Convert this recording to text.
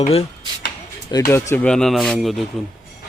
হবে। এটা হচ্ছে ব্যানানা ম্যাঙ্গো, দেখুন।